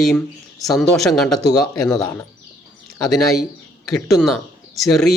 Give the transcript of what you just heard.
സന്തോഷം കണ്ടെത്തുക എന്നതാണ്. അതിനായി കിട്ടുന്ന ചെറിയ.